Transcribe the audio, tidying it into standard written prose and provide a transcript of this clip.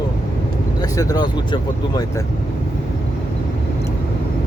10 разів лучше подумайте.